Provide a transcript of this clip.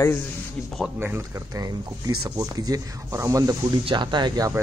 Guys ये बहुत मेहनत करते हैं, इनको प्लीज़ सपोर्ट कीजिए। और अमन the foodie चाहता है कि आप।